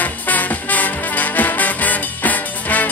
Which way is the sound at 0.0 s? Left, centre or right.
Left.